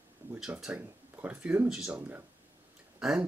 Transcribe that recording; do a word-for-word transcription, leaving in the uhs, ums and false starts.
which I've taken quite a few images on now. And